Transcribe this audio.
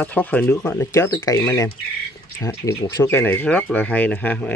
Thoát hơi nước đó, nó chết cái cây mấy anh em. Nhưng một số cây này rất là hay nè ha.